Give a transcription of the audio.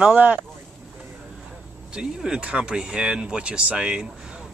Know that? Do you even comprehend what you're saying?